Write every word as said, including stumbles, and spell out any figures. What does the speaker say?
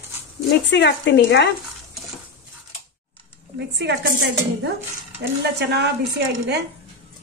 ಮಿಕ್ಸಿಗೆ ಹಾಕ್ತೀನಿ. ಈಗ ಮಿಕ್ಸಿಗೆ ಹಾಕಂತ ಇದ್ದೀನಿ. ಇದು ಎಲ್ಲ ಚೆನ್ನಾಗಿ ಬಿಸಿ ಆಗಿದೆ.